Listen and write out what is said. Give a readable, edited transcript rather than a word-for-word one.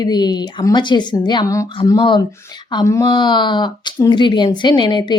ఇది అమ్మ చేసింది. అమ్మ ఇంగ్రీడియంట్సే. నేనైతే.